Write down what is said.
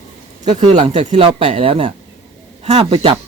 ก็คือหลังจากที่เราแปะแล้วเนี่ย ห้ามไปจับ